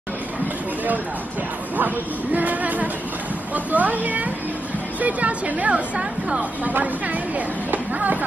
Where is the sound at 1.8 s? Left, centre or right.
Right.